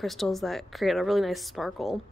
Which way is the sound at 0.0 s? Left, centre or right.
Centre.